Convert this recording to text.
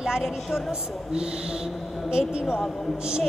L'aria ritorno su e di nuovo scendo.